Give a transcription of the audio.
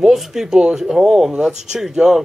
Most people, oh, that's too young.